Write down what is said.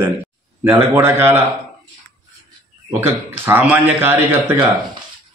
నెల కూడా కాల ఒక సామాన్య కార్యకర్తగా.